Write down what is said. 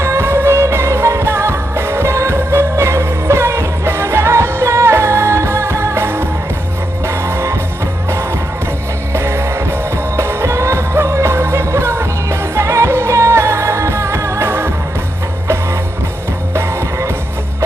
ไม่ได้มาหลอกน้องก็เต็มใจจะรักกัน รักของเราจะคงอยู่แสนยาว